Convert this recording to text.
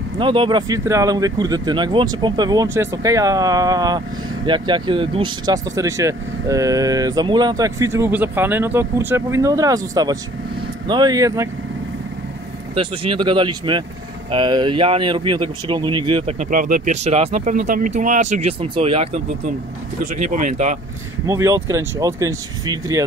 No dobra, filtry, ale mówię, kurde ty, no jak włączę pompę, wyłączę, jest ok, a jak dłuższy czas, to wtedy się zamula, no to jak filtr byłby zapchany, no to kurczę, powinno od razu stawać. No i jednak też to się nie dogadaliśmy. Ja nie robiłem tego przeglądu nigdy, tak naprawdę pierwszy raz. Na pewno tam mi tłumaczył, gdzie są co, jak tam, to tylko człowiek nie pamięta. Mówi odkręć filtr.